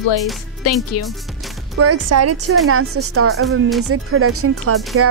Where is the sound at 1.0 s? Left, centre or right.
Left.